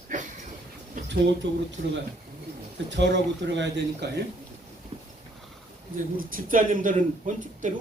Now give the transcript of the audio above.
저쪽으로 들어가요. 절하고 들어가야 되니까. 예? 이제 우리 집사님들은 원칙대로.